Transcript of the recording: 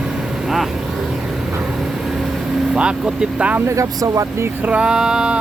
ฝากกดติดตามนะครับ สวัสดีครับ